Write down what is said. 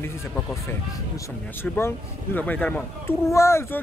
Si ce n'est pas encore fait, nous sommes à Bon. Nous avons également trois autres.